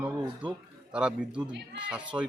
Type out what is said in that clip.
উদ্যোগ, তারা বিদ্যুৎ সাশ্রয়।